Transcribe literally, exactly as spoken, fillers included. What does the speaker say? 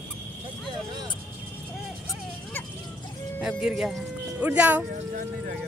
अब गिर गया है, उठ जाओ।